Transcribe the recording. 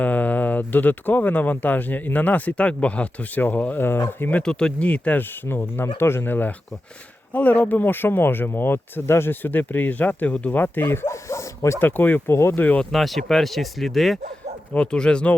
Додаткове навантаження, і на нас і так багато всього. І ми тут одні теж, ну, нам теж нелегко. Але робимо, що можемо. От навіть сюди приїжджати, годувати їх ось такою погодою, от наші перші сліди. От уже знову.